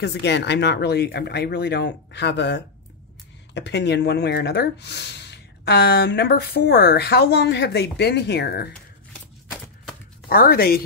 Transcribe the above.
Because again, I really don't have a opinion one way or another. Number 4, how long have they been here? Are they